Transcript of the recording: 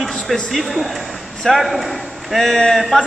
Específico, certo? Fazer.